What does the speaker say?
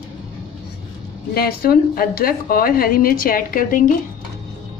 लहसुन, अदरक और हरी मिर्च ऐड कर देंगे।